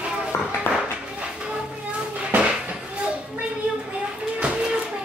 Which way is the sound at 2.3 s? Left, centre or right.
Right.